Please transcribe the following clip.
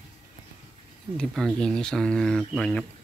Di pagi ini sangat banyak.